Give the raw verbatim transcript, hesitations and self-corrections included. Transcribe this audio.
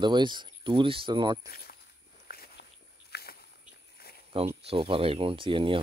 Otherwise, tourists are not come so far. I don't see any of.